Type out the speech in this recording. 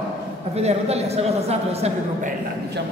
A vederlo da lì, sa cosa Sardo è sempre più bella, diciamo.